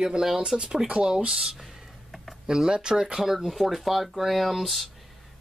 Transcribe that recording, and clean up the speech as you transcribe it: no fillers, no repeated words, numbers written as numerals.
Of an ounce. That's pretty close. In metric, 145 grams.